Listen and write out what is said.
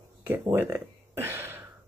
Get with it.